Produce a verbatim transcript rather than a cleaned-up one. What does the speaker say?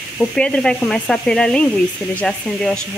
O Pedro vai começar pela linguiça, ele já acendeu a churrasqueira.